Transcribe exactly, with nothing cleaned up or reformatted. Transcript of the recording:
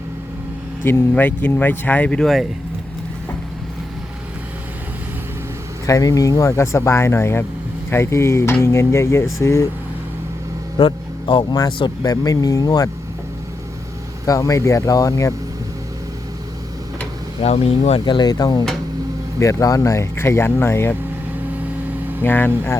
กินไว้กินไว้ใช้ไปด้วย ใครไม่มีงวดก็สบายหน่อยครับ ใครที่มีเงินเยอะๆซื้อ รถออกมาสดแบบไม่มีงวด ก็ไม่เดือดร้อนครับ เรามีงวดก็เลยต้องเดือดร้อนหน่อย ขยันหน่อยครับ งานอะ